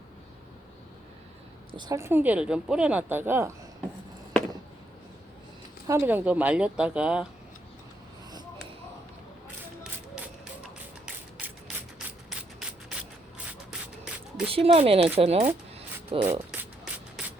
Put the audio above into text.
살충제를 좀 뿌려놨다가 하루 정도 말렸다가 심하면은 저는 그